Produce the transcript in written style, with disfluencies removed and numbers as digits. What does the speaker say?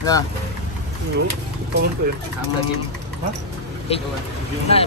นะ ไม่รู้ ตรงนั้นเอง ถามเผื่อกิน ฮะ พริก น่า